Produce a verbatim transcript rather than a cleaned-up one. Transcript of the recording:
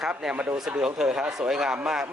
ครับเนี่ยมาดูสะดือของเธอครับสวยงามมาก